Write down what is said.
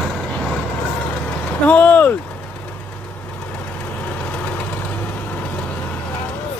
Ôi.